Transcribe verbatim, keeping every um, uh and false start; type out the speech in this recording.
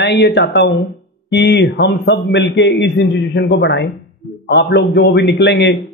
मैं ये चाहता हूँ कि हम सब मिलके इस इंस्टीट्यूशन को बढ़ाएं। आप लोग जो अभी निकलेंगे।